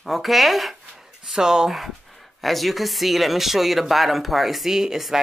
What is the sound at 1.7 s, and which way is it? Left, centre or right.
Speech, centre.